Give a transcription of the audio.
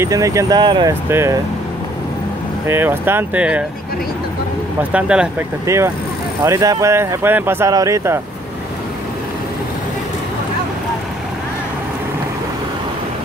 Tiene que andar bastante a la expectativa. Ahorita se pueden pasar ahorita.